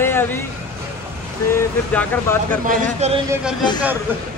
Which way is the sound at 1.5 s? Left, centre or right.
Centre.